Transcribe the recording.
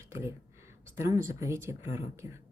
Вчителів в Старому Заповіті пророків.